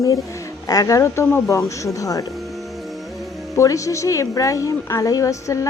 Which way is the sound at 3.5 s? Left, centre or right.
Left.